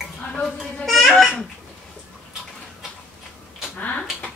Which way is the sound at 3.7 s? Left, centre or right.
Left.